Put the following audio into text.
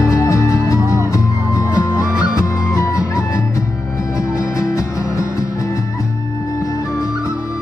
(no speech)